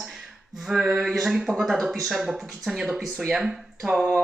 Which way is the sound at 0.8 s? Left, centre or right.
Right.